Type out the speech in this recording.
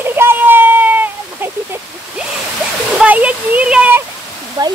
गए भैया, गिर गए।